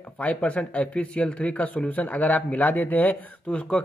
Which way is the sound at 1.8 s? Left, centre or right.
Left.